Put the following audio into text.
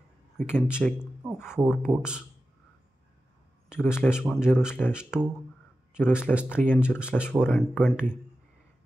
We can check 4 ports, 0/1, 0/2, 0/3 and 0/4 and 20.